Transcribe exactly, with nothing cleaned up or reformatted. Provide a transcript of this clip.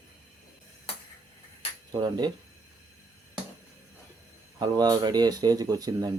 చూడండి, హల్వా రెడీ అయ్యే స్టేజ్కి వచ్చిందండి.